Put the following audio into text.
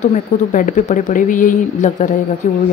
तो मेरे को तो बेड पे पड़े पड़े भी यही लगता रहेगा कि वो।